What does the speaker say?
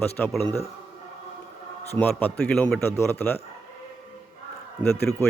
Bus ஸ்டாப்லேருந்து சுமார் 10 kilometre தூரத்தில் இந்த திருக்கோயில்.